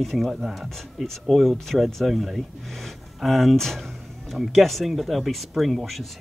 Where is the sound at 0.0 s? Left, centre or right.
Centre.